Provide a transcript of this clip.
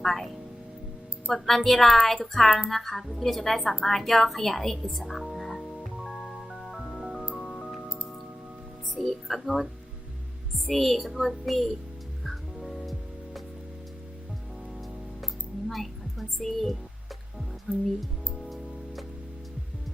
ไป กด multiline ทุกครั้งนะคะเพื่อที่จะได้สามารถย่อขยายได้อย่างอิสระนะ C Ctrl C Ctrl V อันนี้ใหม่ Ctrl C Ctrl V.